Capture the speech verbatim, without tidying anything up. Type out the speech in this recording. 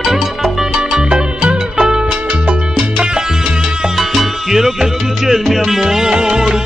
Quiero que escuches mi amor.